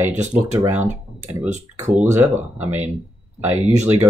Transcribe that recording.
I just looked around and it was cool as ever. I mean, I usually go